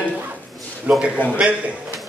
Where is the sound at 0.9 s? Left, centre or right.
Right.